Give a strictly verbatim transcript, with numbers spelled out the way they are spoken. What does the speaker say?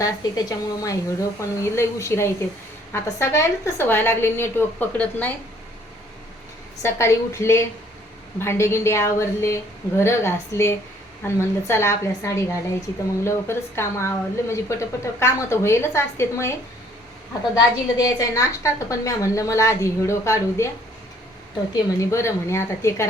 असते, त्याच्यामुळं माझे व्हिडिओ पण लई उशिरा येते. आता सगळ्याला तसं व्हायला लागले, नेटवर्क पकडत नाही. सकाळी उठले, भांडे गिंडे आवरले, घरं घासले आणि म्हणलं चला आपल्या साडी घालायची, तर मग लवकरच कामं आवरले, म्हणजे पटपट कामं तर होईलच असतेत. मग आता दाजीला द्यायचा आहे नाश्ता, तर पण म्या म्हणलं मला आधी व्हिडिओ काढू द्या, तर ते म्हणे बरं म्हणे आता ते करा.